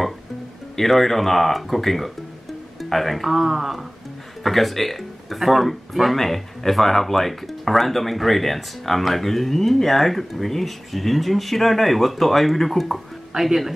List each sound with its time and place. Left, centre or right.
0.7 s speech: centre